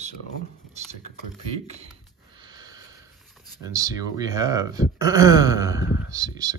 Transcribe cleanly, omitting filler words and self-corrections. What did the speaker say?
So let's take a quick peek and see what we have. C6.